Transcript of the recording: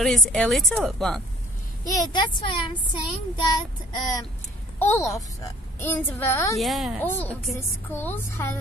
Is a little one. Yeah, that's why I'm saying that all of the, in the world, all of the schools have.